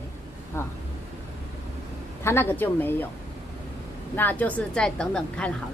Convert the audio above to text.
啊，它那个就没有，那就是再等等看好了。